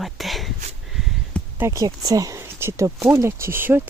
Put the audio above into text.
Так як це чи то пуля, чи що.